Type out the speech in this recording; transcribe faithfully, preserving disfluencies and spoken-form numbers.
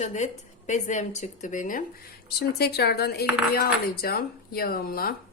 Adet bezem çıktı benim. Şimdi tekrardan elimi yağlayacağım yağımla.